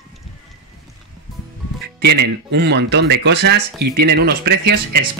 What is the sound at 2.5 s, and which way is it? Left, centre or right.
Speech, right.